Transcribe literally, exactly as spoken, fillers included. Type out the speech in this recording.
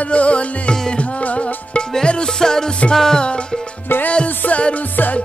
रोले हा वे रुसा रुसा वे रुसा रुसा।